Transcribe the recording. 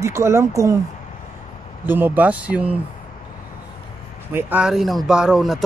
Hindi ko alam kung lumabas yung may-ari ng burrow na to.